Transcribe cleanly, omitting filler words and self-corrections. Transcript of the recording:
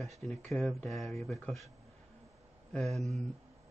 In a curved area because